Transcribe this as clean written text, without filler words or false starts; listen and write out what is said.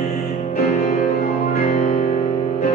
(no speech)